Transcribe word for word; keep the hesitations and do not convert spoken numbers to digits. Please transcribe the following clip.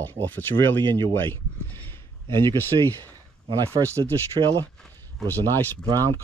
Or if it's really in your way. And you can see when I first did this trailer, it was a nice brown.